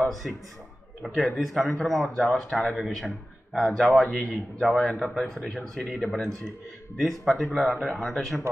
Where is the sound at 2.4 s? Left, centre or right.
Centre.